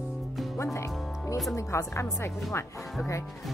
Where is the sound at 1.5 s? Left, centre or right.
Left.